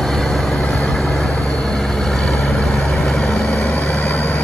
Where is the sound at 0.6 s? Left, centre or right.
Centre.